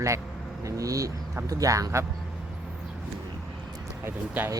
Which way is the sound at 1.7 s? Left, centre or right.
Right.